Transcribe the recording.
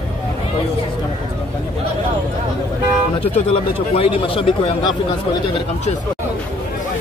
Kwa hiyo sisi tunapambania pointi tatu. Kuna chochote labda cha kuahidi mashabiki wa Young Africans kuelekea katika mchezo?